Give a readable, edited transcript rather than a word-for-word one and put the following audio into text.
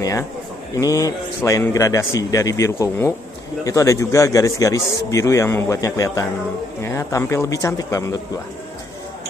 Ya, ini selain gradasi dari biru ke ungu, itu ada juga garis-garis biru yang membuatnya kelihatan ya tampil lebih cantik lah menurut gua.